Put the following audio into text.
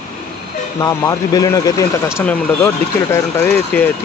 నా మారుతి బెలినోకి అయితే ఇంత కష్టం ఏమి ఉండదు. డిక్కీలో టైర్ ఉంటుంది.